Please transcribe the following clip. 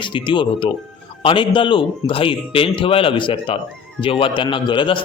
स्थितीवर होतो. अनेकदा लोक घाईत पेन ठेवायला विसरतात. जेव्हा त्यांना गरज असते.